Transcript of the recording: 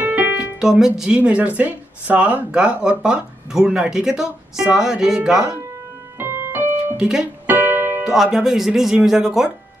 तो हमें जी मेजर से सा, गा और पा ढूंढना है, ठीक है। तो सा रे गा, ठीक है। तो आप यहाँ पे इजीली जी मेजर का कॉर्ड।